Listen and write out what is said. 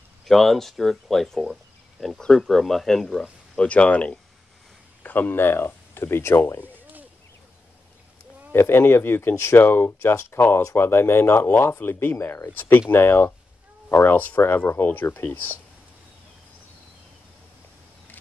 John Stewart Playforth and Krupa Mahendra Bhojani come now to be joined. If any of you can show just cause why they may not lawfully be married, speak now or else forever hold your peace.